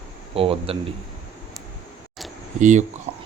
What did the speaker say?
పోవద్దండి. ఈ యొక్క.